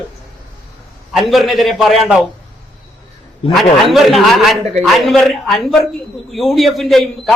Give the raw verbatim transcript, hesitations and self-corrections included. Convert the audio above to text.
അൻവറിനെതിരെ പറയാണ്ടാവും. അൻവറിന് Anwar Anwar U D എഫിന്റെയും.